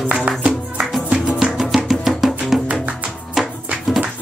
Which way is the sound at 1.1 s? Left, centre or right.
Centre.